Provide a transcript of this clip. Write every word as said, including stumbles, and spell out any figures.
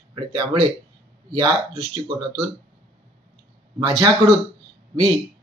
आणि त्यामुळे या दृष्टिकोनातून माझ्याकडून मी.